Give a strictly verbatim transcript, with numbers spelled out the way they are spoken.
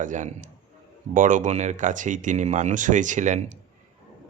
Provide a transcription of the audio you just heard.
যান। বড় বোনের কাছেই তিনি মানুষ হয়েছিলেন।